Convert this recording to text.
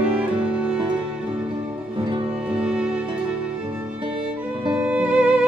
(no speech)